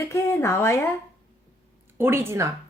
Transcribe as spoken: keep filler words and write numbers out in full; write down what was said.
이렇게 나와야 오리지널.